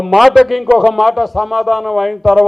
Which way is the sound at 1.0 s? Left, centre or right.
Centre.